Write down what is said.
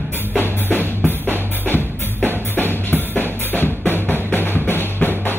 (no speech)